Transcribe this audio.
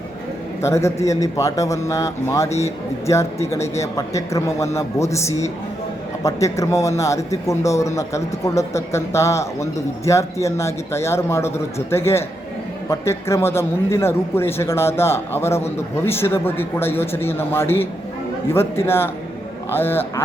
ತರಗತಿಯಲ್ಲಿ ಪಾಠವನ್ನು ಮಾಡಿ, ವಿದ್ಯಾರ್ಥಿಗಳಿಗೆ ಪಠ್ಯಕ್ರಮವನ್ನು ಬೋಧಿಸಿ, ಆ ಪಠ್ಯಕ್ರಮವನ್ನು ಅರಿತುಕೊಂಡು ಅವರನ್ನು ಕಲಿತುಕೊಳ್ಳತಕ್ಕಂತಹ ಒಂದು ವಿದ್ಯಾರ್ಥಿಯನ್ನಾಗಿ ತಯಾರು ಮಾಡೋದ್ರ ಜೊತೆಗೆ ಪಠ್ಯಕ್ರಮದ ಮುಂದಿನ ರೂಪುರೇಷೆಗಳಾದ ಅವರ ಒಂದು ಭವಿಷ್ಯದ ಬಗ್ಗೆ ಕೂಡ ಯೋಚನೆಯನ್ನು ಮಾಡಿ ಇವತ್ತಿನ.